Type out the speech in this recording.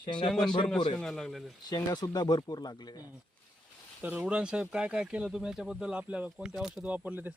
शेंगा पण भरपूर आहे. शेंगा लागलेल्या. शेंगा सुद्धा भरपूर लागलेल्या आहेत. तर उडान साहेब, काय काय केलं तुम्ही ह्याच्याबद्दल? आपल्याला कोणते औषध वापरले ते?